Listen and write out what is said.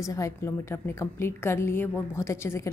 से 5 किलोमीटर अपने कंप्लीट कर लिए और बहुत अच्छे से कर।